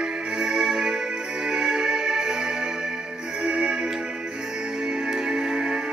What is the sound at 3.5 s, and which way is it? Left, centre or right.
Music, right.